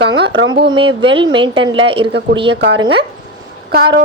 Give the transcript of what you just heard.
ரொம்பவுமே வெல் மெயின்டெனில் இருக்கக்கூடிய காருங்க. காரோட.